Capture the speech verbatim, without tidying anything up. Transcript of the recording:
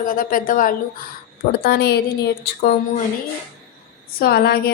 కదా పెద్దవాళ్ళు, పుడతానే ఏది నేర్చుకోము అని. సో అలాగే.